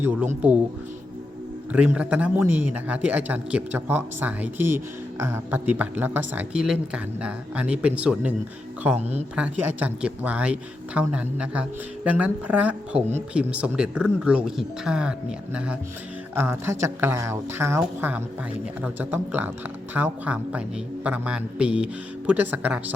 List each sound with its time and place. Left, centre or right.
0.4 s speech: centre
1.7 s speech: centre
9.0 s speech: right
9.3 s speech: centre
16.3 s speech: centre